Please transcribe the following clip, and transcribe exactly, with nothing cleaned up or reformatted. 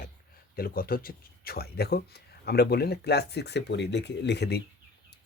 তাহলে কত হচ্ছে? ছয়। দেখো, আমরা বলি না ক্লাস সিক্সে পড়ি, লিখে লিখে দিই।